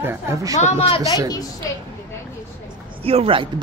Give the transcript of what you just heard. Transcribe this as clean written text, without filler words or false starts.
Yeah, every shop looks the same. You're right.